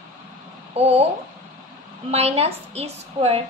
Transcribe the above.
O minus E square.